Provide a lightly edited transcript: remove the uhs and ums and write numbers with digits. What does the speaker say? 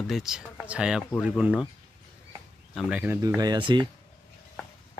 ছায়া পরিপূর্ণ। আমরা এখানে দুই ভাই আছি।